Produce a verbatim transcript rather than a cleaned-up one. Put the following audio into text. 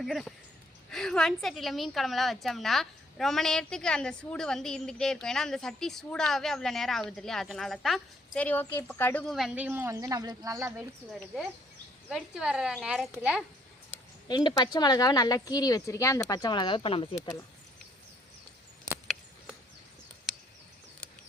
மண் சட்டியில் மீன் குழம்புலாம் வச்சோம்னா ரொம்ப நேரத்துக்கு அந்த சூடு வந்து இருந்துக்கிட்டே இருக்கும். ஏன்னா அந்த சட்டி சூடாகவே அவ்வளோ நேரம் ஆகுது இல்லையா, அதனால தான். சரி ஓகே, இப்போ கடுகும் வெந்தயமும் வந்து நம்மளுக்கு நல்லா வெடிச்சு வருது. வெடிச்சு வர்ற நேரத்தில் ரெண்டு பச்சை மிளகாவை நல்லா கீறி வச்சுருக்கேன். அந்த பச்சை மிளகாவை இப்போ நம்ம சேர்த்துடலாம்.